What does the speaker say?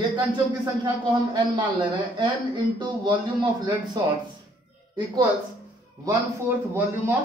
ये कंचों की संख्या को हम n मान ले रहे हैं, n into volume of lead salts equals 1/4 volume of।